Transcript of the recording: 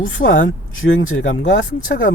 우수한 주행 질감과 승차감.